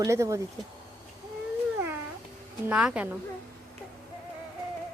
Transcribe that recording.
বলে দেবো দিতে। না কেন?